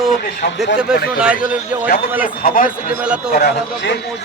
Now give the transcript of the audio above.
দেখতে পেয়েছো নাড়াজোলের যে অজিত মেলা, যে মেলা, তো ওখানে আমরা পৌঁছে।